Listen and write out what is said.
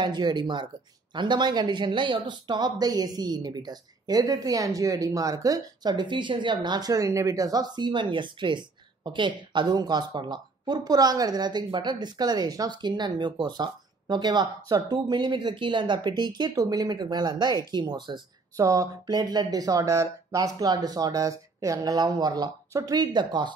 ஆன்ஜியோஎடிமா இருக்குது. அந்த மாதிரி கண்டிஷனில் you to stop the ACE inhibitors. Hereditary angioedema இருக்குது. So deficiency of natural inhibitors of C1 esterase, okay, அதுவும் காஸ் பண்ணலாம். புர்புராங்கிறது nothing but discoloration of skin and mucosa, ஓகேவா? So 2 millimetre கீழே இருந்தால் பெட்டிக்கு, 2 மில்லிமீட்டர் மேலே இருந்தால் ecchymosis. So platelet disorder, vascular disorders அங்கெல்லாம் வரலாம். So treat the cause.